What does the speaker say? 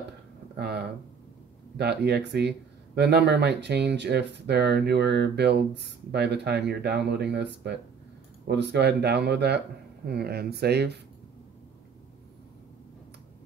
.exe. The number might change if there are newer builds by the time you're downloading this, but we'll just go ahead and download that and save.